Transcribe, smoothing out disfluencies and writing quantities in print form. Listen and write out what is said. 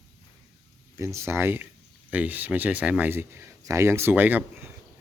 เป็นสาย เอ้ยไม่ใช่สายใหม่สิ สายยังสวยครับ